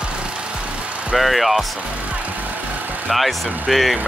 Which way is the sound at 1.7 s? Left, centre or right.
Right.